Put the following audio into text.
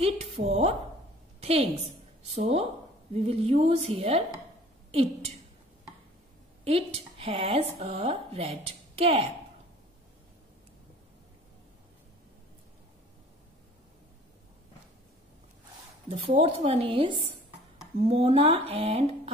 It for things. So we will use here it. It has a red cap. The fourth one is Mona and